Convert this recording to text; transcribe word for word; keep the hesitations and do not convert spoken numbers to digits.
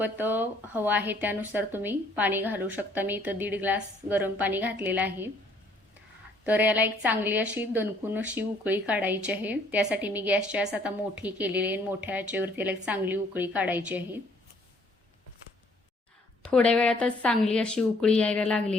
कितपत हवं आहे त्यानुसार तुम्ही पाणी घालू शकता. मी इथं दीड ग्लास गरम पाणी घातलेलं आहे. तर याला एक चांगली अशी दणकून अशी उकळी काढायची आहे. त्यासाठी मी गॅसची आस आता मोठी केलेली आहे. मोठ्या आचेवरती याला एक चांगली उकळी काढायची आहे. थोड्या वेळातच चांगली अशी उकळी यायला लागली.